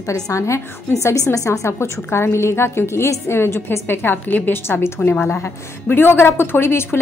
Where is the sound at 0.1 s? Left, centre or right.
Left.